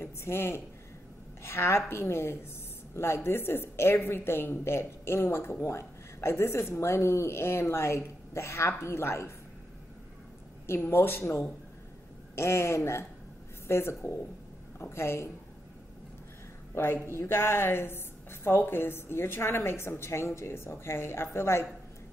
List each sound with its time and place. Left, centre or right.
0.0 s a woman's voice: left
10.7 s a woman's voice: left
16.7 s a woman's voice: left